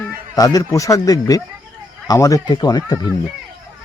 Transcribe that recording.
তাদের পোশাক দেখবে আমাদের থেকে অনেকটা ভিন্ন।